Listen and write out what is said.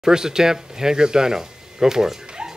First attempt, hand grip dyno. Go for it.